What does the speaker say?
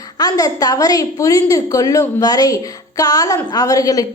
அந்த தவறை புரிந்து கொள்ளும் வரை காலம் அவர்களுக்கு.